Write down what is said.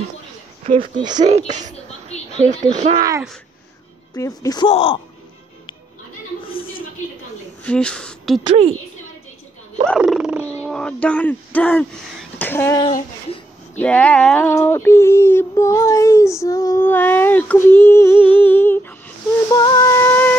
56, 55, 54, 53. Done, done. There'll be boys like we. Boys.